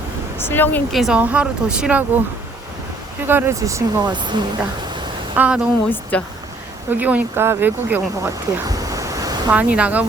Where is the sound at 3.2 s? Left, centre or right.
Right.